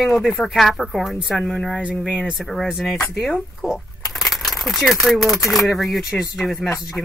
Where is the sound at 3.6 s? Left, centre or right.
Centre.